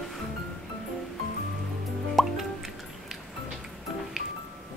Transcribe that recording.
(no speech)